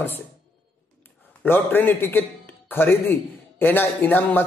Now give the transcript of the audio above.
મળશે. લોટરીની ટિકિટ ખરીદી એના ઇનામમાં.